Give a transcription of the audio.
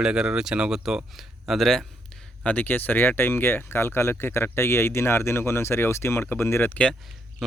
ಬೆಳೆಗಾರರು ಚೆನ್ನಾಗಿ ಗೊತ್ತು. ಆದರೆ ಅದಕ್ಕೆ ಸರಿಯಾದ ಟೈಮ್ಗೆ ಕಾಲಕ್ಕೆ ಕರೆಕ್ಟಾಗಿ 5 ದಿನ 6 ದಿನಕ್ಕೆ ಒಂದೊಂದು ಸರಿ ಔಷಧಿ ಮಾಡ್ಕೊ ಬಂದಿರೋದಕ್ಕೆ.